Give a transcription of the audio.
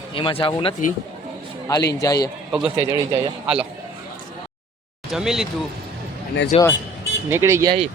એમાં જવું નથી, હાલીને જઈએ, પગથિયે ચડી જઈએ. હાલો, જમી લીધું અને જો નીકળી ગયા.